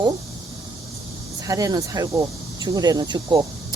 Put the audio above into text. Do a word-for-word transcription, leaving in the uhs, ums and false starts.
살에는 살고 죽으래는 죽고.